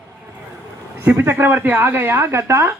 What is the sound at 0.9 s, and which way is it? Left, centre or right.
Speech, right.